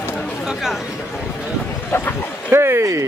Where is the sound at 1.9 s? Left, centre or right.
Left.